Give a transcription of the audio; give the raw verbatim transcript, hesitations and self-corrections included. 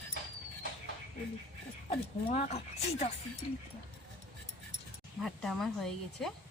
ভাতটা আমার হয়ে গেছে।